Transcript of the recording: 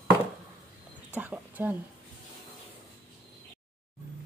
Pecah kok jan.